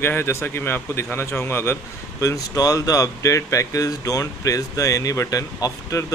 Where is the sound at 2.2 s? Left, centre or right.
Left.